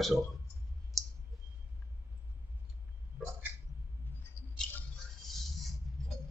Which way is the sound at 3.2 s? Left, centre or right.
Right.